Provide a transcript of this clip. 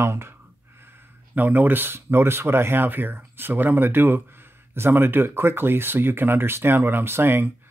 Now notice what I have here. So what I'm going to do is I'm going to do it quickly so you can understand what I'm saying.